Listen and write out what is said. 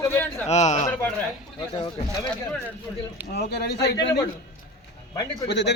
Okay, ready sir.